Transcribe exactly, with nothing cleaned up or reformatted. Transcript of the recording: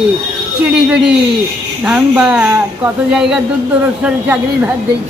চিড়ি বিড়ি, ধানবাদ, কত জায়গা দূর দূরস্থরে চাকরি ভাত দিয়েছি।